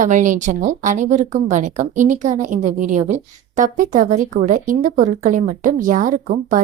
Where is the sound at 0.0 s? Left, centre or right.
Right.